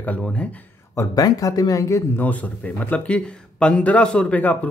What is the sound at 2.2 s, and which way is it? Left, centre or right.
Speech, left.